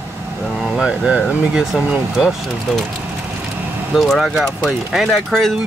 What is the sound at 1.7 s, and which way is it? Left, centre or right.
Speech, centre.